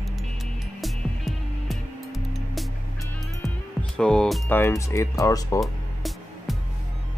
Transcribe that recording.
So, times 8 hours po.